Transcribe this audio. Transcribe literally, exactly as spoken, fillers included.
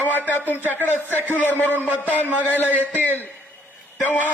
जेव्हा त्या तुमच्याकडे सेक्युलर म्हणून मतदान मागायला येतील तेव्हा.